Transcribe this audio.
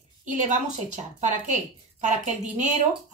Y le vamos a echar. ¿Para qué? Para que el dinero